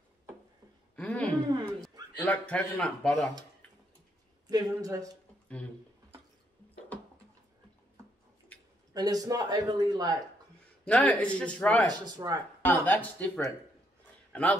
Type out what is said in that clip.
Like coconut butter. Different taste. And it's not overly like. No, it's just right. It's just right. Oh, that's different. And I